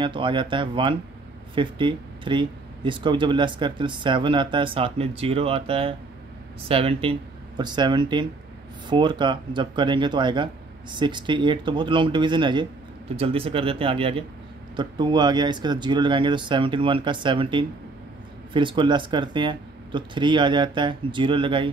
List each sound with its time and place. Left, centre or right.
0.0 s speech: centre